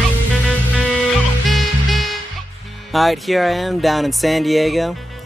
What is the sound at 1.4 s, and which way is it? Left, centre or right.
Music, centre.